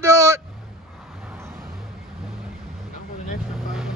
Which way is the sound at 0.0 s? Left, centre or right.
Centre.